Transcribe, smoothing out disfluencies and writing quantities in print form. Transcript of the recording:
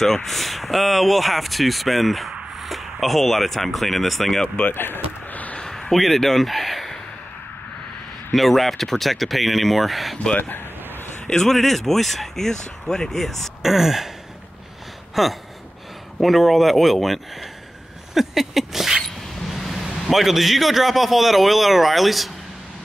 So we'll have to spend a whole lot of time cleaning this thing up, but we'll get it done. No wrap to protect the paint anymore, but is what it is, boys. Is what it is. Huh. Wonder where all that oil went. Michael, did you go drop off all that oil at O'Reilly's?